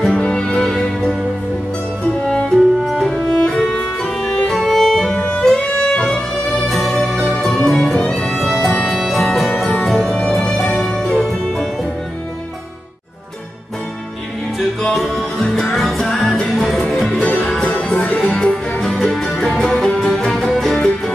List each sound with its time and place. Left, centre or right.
0.1 s music: centre
2.2 s music: centre
3.3 s music: centre
6.7 s music: centre
10.1 s music: centre
10.8 s music: centre
14.6 s music: centre
17.2 s music: left
17.5 s music: centre